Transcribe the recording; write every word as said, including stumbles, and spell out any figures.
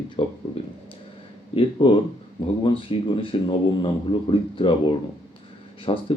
জপ করবেন। এরপর ভগবান শ্রী গণেশের নবম নাম হলো হরিদ্রাবর্ণ। শাস্ত্রে।